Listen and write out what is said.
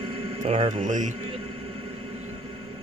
Thought I heard a Lee.